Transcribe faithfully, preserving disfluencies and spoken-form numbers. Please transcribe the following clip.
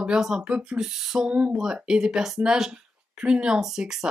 Ambiance un peu plus sombre et des personnages plus nuancés que ça.